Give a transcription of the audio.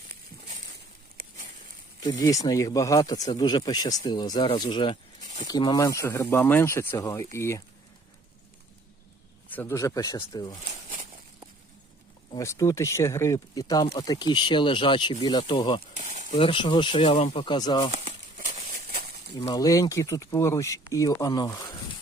Тут дійсно їх багато, це дуже пощастило. Зараз уже такий момент, що гриба менше цього, і це дуже пощастило. Ось тут іще гриб, і там отакі ще лежачі біля того першого, що я вам показав. І маленький тут поруч, і воно.